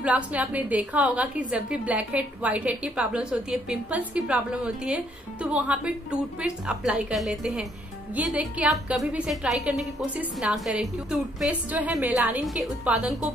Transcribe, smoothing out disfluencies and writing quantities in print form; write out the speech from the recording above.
Blogs में आपने देखा होगा कि जब भी black head white head की प्रॉब्लम्स होती है, पिंपल्स की प्रॉब्लम होती है, तो वहां पे टूथपेस्ट अप्लाई कर लेते हैं। ये देख के आप कभी भी इसे ट्राई करने की कोशिश ना करें, क्योंकि टूथपेस्ट जो है मेलानिन के उत्पादन को